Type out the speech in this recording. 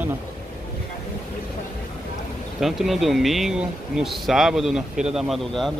Tanto no domingo, no sábado, na feira da madrugada.